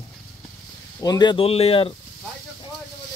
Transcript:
On দিয়ে দৌড়লে আর।